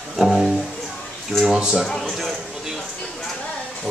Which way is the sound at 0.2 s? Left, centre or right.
Centre.